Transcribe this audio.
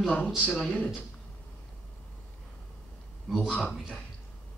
לרוץ אל הילד. מאוחר מדי.